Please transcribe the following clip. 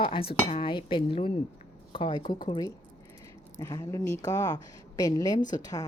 อันสุดท้ายเป็นรุ่นคอยคุคุริ นะคะ รุ่นนี้ก็เป็นเล่มสุดท้าย